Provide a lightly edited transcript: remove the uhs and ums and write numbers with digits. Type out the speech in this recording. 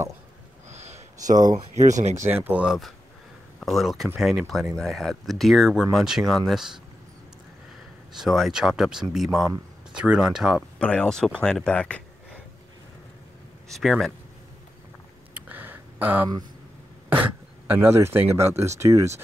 So here's an example of a little companion planting that I had. The deer were munching on this, so I chopped up some beebalm, threw it on top, but I also planted back spearmint. Another thing about this too is